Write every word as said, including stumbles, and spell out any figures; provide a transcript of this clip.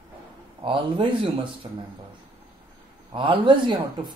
Always you must remember. Always you have to.